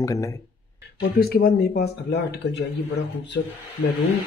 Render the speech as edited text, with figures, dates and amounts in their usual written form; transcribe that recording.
करना है। और फिर इसके बाद मेरे पास अगला आर्टिकल जो है ये बड़ा खूबसूरत मैरून।